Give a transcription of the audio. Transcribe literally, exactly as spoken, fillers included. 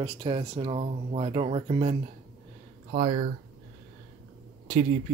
Tests and all why I don't recommend higher T D P.